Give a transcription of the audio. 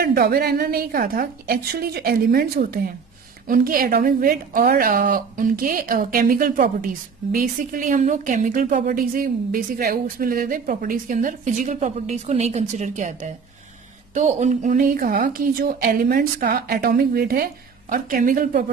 डॉबेराइनर ने कहा था कि एक्चुअली जो एलिमेंट्स होते हैं उनके एटॉमिक वेट और उनके chemical properties, basically हम लोग केमिकल प्रॉपर्टीज ही बेसिक उसमें लेते थे, प्रॉपर्टीज के अंदर फिजिकल प्रॉपर्टीज को नहीं कंसिडर किया जाता है। तो उन्होंने ये कहा कि जो एलिमेंट्स का एटॉमिक वेट है और केमिकल प्रॉपर्टी।